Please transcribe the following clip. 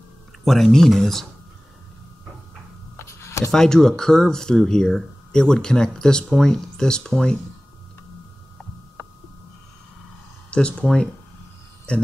What I mean is, if I drew a curve through here, it would connect this point, this point, this point, and